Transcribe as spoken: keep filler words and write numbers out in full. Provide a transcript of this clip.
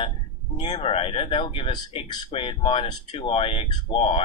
Numerator, they'll give us x squared minus two I x y.